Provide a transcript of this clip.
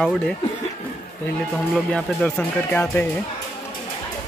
Crowd है। पहले तो हम लोग यहाँ पे दर्शन करके आते हैं।